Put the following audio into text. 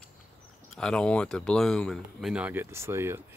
I don't want it to bloom and me not get to see it.